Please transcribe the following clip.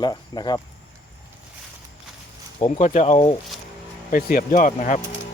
แล้วนะครับ ผมก็จะเอา ไปเสียบยอดนะครับ